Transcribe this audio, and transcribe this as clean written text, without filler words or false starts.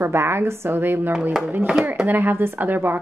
For bags, so they normally live in here. And then I have this other box.